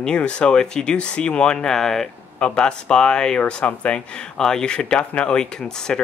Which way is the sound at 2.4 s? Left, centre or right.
Centre.